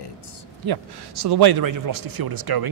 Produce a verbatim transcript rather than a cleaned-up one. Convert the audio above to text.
Yeah, so the way the radial velocity field is going